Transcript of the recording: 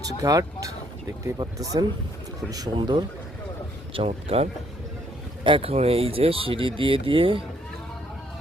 ঘাট দেখতেই পাচ্তেছেন, খুব সুন্দর চমৎকার। এখন এই যে সিঁড়ি দিয়ে দিয়ে।